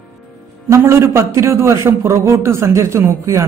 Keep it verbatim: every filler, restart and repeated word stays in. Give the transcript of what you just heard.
നമ്മളൊരു പത്തിരുപത് വർഷം പുറകോട്ട് സഞ്ചരിച്ചു നോക്കുകയാണ്.